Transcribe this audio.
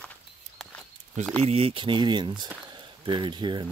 There's 88 Canadians buried here in